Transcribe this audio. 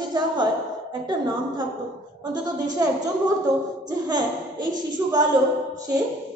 যা হয় একটা নাম থাকতো, অন্তত দেশে একজন বলতো যে হ্যাঁ, এই শিশু বালক সে।